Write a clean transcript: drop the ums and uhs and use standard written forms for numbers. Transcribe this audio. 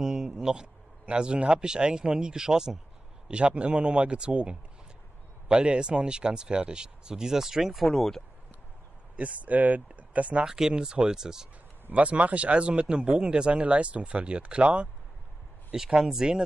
Noch, also den habe ich eigentlich noch nie geschossen. Ich habe ihn immer nur mal gezogen, weil der ist noch nicht ganz fertig. So, dieser String Follow ist das Nachgeben des Holzes. Was mache ich also mit einem Bogen, der seine Leistung verliert? Klar, ich kann Sehne